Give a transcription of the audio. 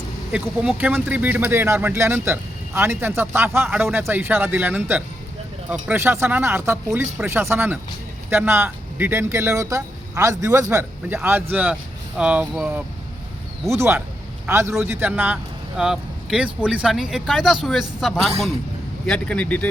एक उपमुख्यमंत्री बीडमध्ये येणार म्हटल्यानंतर आणि त्यांचा ताफा अडवण्याचा इशारा दिल्यानंतर प्रशासनानं अर्थात पोलीस प्रशासनानं त्यांना डिटेन केलं होतं. आज दिवसभर म्हणजे आज बुधवार, आज रोजी त्यांना केज पोलिसांनी एक कायदा सुव्यवस्थेचा भाग म्हणून या ठिकाणी डिटेन.